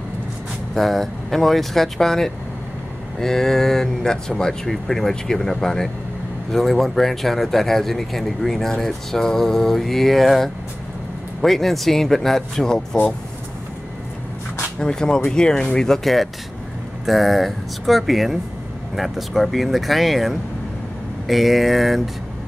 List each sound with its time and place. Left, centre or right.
0.7 s speech: centre
14.8 s speech: centre